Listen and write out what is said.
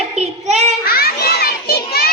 ஆகியவற்றிற்கு.